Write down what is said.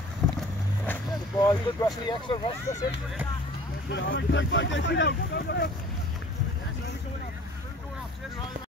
Good boy, good Rusty, excellent Russ, that's it.